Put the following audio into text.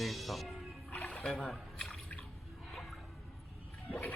1 2บ๊ายบาย